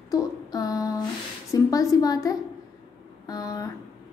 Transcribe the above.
तो सिंपल सी बात है।